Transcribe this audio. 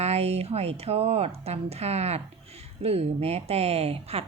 หอยทอดตำถาด หรือแม้แต่ผัด